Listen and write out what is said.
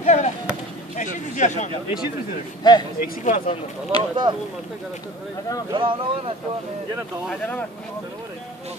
Eşitiz ya şu anda. Eşit misiniz? He. Eksik var sandım. Gene devam.